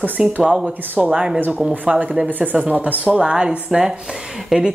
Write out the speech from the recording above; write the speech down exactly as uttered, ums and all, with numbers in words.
Eu sinto algo aqui solar mesmo, como fala, que deve ser essas notas solares, né? Ele